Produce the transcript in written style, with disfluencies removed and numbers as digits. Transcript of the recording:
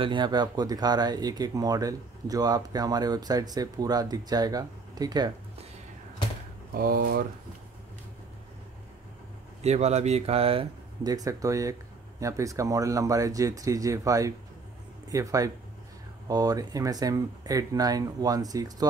यहाँ पे आपको दिखा रहा है एक एक मॉडल जो आपके हमारे वेबसाइट से पूरा दिख जाएगा, ठीक है। और ये वाला भी एक आया है, देख सकते हो, एक यहाँ पे इसका मॉडल नंबर है J3, J5, A5 और MSM 8916। तो।